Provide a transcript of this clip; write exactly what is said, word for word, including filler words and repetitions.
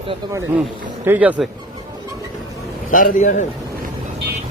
হুম, ঠিক আছে। স্যার, এদিকে আসেন।